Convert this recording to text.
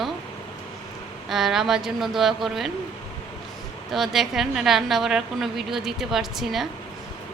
আর আমার জন্য দোয়া করবেন। তো দেখেন, রান্না বাড়ার কোনো ভিডিও দিতে পারছি না।